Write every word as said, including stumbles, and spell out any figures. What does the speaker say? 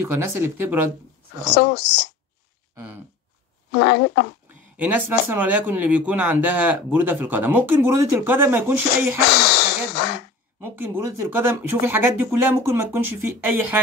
الناس اللي بتبرد. خصوص. آه. مع آه. الناس مثلا وليكن اللي بيكون عندها برودة في القدم، ممكن برودة القدم ما يكونش اي حاجة من الحاجات دي، ممكن برودة القدم، شوف الحاجات دي كلها ممكن ما تكونش فيه اي حاجة.